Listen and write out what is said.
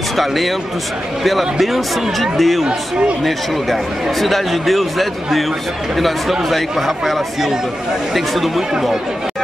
Talentos, pela bênção de Deus neste lugar. Cidade de Deus é de Deus e nós estamos aí com a Rafaela Silva. Tem sido muito bom.